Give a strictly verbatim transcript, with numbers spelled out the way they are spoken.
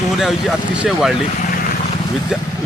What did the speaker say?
होण्याऐवजी अतिशय वाढली. विद्या.